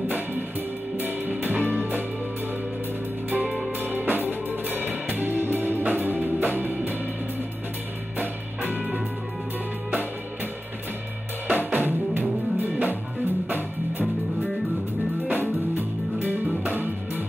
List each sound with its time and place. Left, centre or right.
0.9 s music: right
3.3 s music: right
8.2 s music: right
11.4 s drum kit: right
13.5 s music: right
15.7 s music: right